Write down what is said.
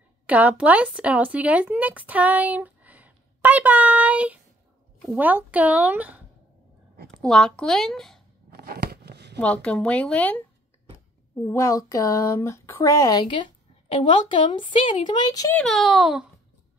God bless, and I'll see you guys next time. Bye-bye. Welcome, Lachlan. Welcome, Waylon. Welcome, Craig. And welcome, Sandy, to my channel.